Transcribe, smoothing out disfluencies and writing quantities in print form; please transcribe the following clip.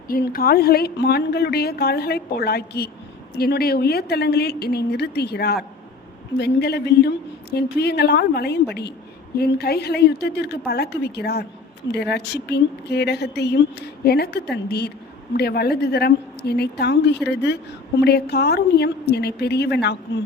என் கால்களை மான்களுடைய கால்களைப் போலாக்கி என்னுடைய உயர்தலங்களில் என்னை நிறுத்துகிறார். வெண்கல வில்லும் என் புயங்களால் வளையும்படி என் கைகளை யுத்தத்திற்கு பழக்குவிக்கிறார். உம்முடைய ரட்சிப்பின் கேடகத்தையும் எனக்கு தந்தீர். உம்முடைய வலதுகரம் என்னை தாங்குகிறது. உம்முடைய காருண்யம் என்னை பெரியவனாக்கும்.